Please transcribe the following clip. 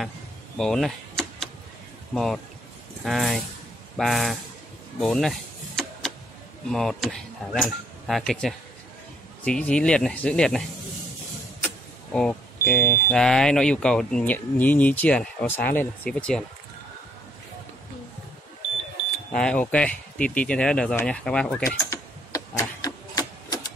4 này. 1 2 3 4 này. 1 này, thả ra này, thả kịch này. Dí liệt này, giữ liệt này. Ok, đấy, nó yêu cầu nhí nhí chia này, nó sáng lên này, xí vào chia này. Đấy, ok, tí tí như thế là được rồi nha các bác, ok.